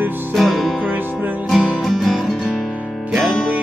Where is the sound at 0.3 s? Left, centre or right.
Centre.